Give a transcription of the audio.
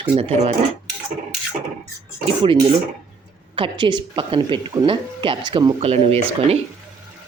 తర్వాత ఇప్పుడు ఇందులో కట్ చేసి పక్కన పెట్టుకున్న క్యాప్సికమ్ ముక్కలను వేసుకొని.